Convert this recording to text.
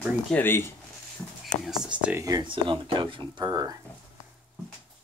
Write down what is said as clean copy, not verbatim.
Bring Kitty. She has to stay here and sit on the couch and purr.